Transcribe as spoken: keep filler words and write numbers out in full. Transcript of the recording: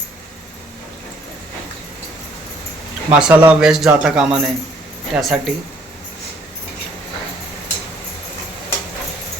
मसाला waste जाता कामा नये त्यासाठी.